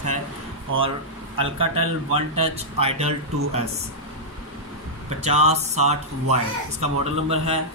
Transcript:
है और Alcatel one touch idol 2S 5060Y इसका मॉडल नंबर है।